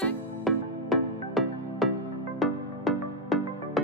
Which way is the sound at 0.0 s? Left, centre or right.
Centre.